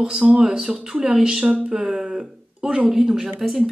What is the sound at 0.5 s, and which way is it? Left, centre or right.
A woman's voice, right.